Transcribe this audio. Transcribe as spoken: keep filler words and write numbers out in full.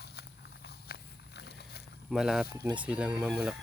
Malapit na silang mamulak.